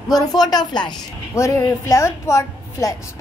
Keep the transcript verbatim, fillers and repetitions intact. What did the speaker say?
ஒரு photo flash, ஒரு flower pot.